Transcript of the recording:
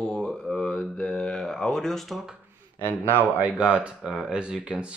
The audio stock, and now I got, as you can see,